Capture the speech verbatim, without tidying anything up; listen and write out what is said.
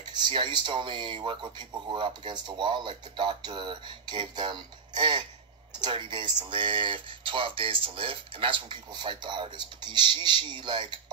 See, I used to only work with people who were up against the wall, like the doctor gave them, eh, thirty days to live, twelve days to live, and that's when people fight the hardest. But these shishi, like,